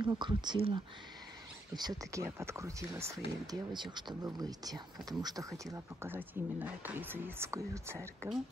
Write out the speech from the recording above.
Крутила. И все-таки я подкрутила своих девочек, чтобы выйти, потому что хотела показать именно эту иезуитскую церковь.